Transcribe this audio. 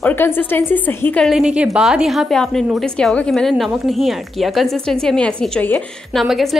और कंसिस्टेंसी सही कर लेने के बाद यहाँ पे आपने नोटिस किया होगा कि मैंने नमक नहीं ऐड किया। कंसिस्टेंसी हमें ऐसी चाहिए, नमक इसलिए।